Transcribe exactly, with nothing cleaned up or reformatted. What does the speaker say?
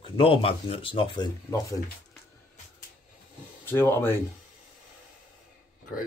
No magnets, nothing, nothing. See what I mean? Crazy.